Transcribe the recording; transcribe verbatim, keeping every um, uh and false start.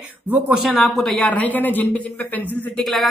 वो क्वेश्चन आपको तैयार नहीं करने, जिन पे जिन पे पेंसिल से टिक लगा।